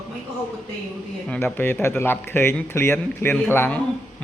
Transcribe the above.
មិនក៏ហូបគុយទាវទៀត ដល់ពេលទៅត្រឡប់ឃើញឃ្លានឃ្លានខ្លាំង។